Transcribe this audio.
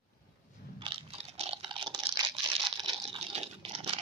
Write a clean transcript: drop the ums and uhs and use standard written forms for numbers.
(no speech)